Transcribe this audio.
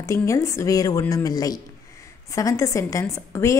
Nothing else, வேறு ஒன்றுமில்லை. Seventh sentence, where.